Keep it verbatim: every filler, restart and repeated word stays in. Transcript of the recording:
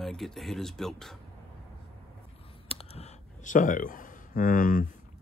Uh, get the headers built. So, um,